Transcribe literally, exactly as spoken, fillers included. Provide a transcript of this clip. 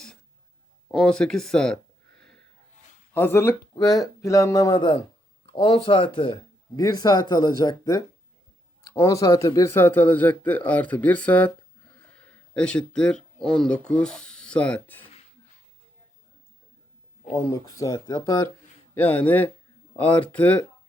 on sekiz saat. Hazırlık ve planlamadan on saate bir saat alacaktı. on saate bir saat alacaktı. Artı bir saat eşittir on dokuz saat. on dokuz saat yapar. Yani artı.